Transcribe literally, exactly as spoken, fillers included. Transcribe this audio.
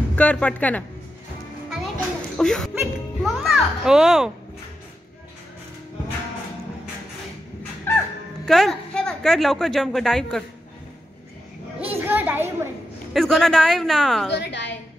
कर पटकन. मम्मा. ओ, कर कर लवकर, जंप कर, डाईव्ह कर. He's gonna dive, man. He's gonna dive now. He's gonna die.